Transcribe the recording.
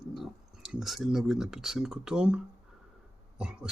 Ну, не сильно видно під цим кутом. О, ось.